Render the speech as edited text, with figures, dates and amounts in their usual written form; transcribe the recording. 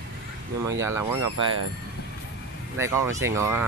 Nhưng mà giờ làm quán cà phê rồi. Đây có con xe ngựa.